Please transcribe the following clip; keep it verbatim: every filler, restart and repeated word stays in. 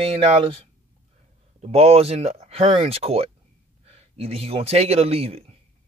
Million dollars. The ball's in the Hearns court. Either he gonna take it or leave it.